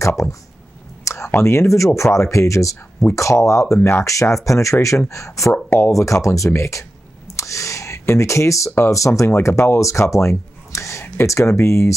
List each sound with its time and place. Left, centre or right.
0.0 s speech: left
9.3 s speech: left